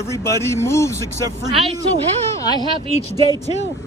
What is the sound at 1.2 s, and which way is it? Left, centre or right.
Speech, right.